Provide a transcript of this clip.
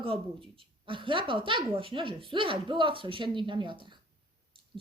Go obudzić, a chrapał tak głośno, że słychać było w sąsiednich namiotach.